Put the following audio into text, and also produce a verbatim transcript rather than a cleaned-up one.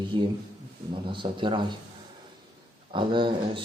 Її, можна сказати, рай. Але